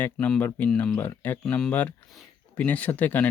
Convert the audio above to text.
1 number pin number, 1 number পিনের সাথে connect.